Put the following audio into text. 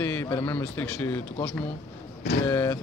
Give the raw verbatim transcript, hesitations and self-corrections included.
Περιμένουμε τη στήριξη του κόσμου και θα